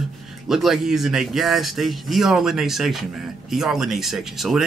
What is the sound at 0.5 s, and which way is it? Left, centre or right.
Speech, centre.